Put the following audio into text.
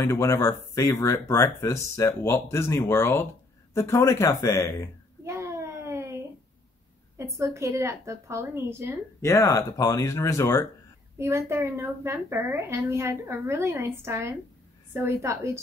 To one of our favorite breakfasts at Walt Disney World, the Kona Cafe. Yay! It's located at the Polynesian. Yeah, at the Polynesian Resort. We went there in November and we had a really nice time. So we thought we'd